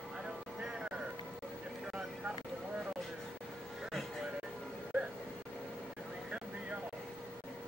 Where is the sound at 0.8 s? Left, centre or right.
Right.